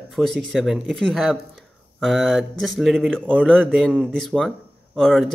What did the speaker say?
467. If you have just a little bit older than this one, or